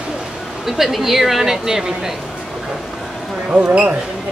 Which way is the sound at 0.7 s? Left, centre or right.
Centre.